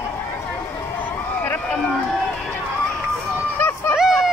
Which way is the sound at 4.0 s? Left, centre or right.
Centre.